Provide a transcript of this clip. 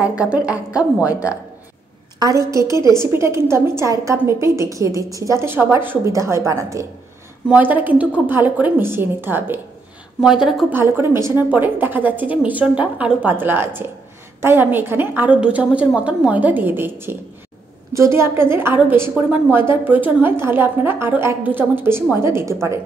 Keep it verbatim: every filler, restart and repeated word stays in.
চার কাপের এক কাপ ময়দা। আর এই কেকের রেসিপিটা কিন্তু আমি চার কাপ মেপেই দেখিয়ে দিচ্ছি, যাতে সবার সুবিধা হয় বানাতে। ময়দাটা কিন্তু খুব ভালো করে মিশিয়ে নিতে হবে। ময়দাটা খুব ভালো করে মেশানোর পরে দেখা যাচ্ছে যে মিশ্রণটা আরও পাতলা আছে, তাই আমি এখানে আরও দু চামচের মতন ময়দা দিয়ে দিচ্ছি। যদি আপনাদের আরও বেশি পরিমাণ ময়দার প্রয়োজন হয় তাহলে আপনারা আরও এক দু চামচ বেশি ময়দা দিতে পারেন।